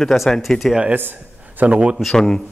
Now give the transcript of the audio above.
Dass sein TTRS, seine roten schon